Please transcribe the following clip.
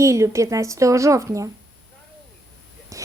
Неділю 15 жовтня.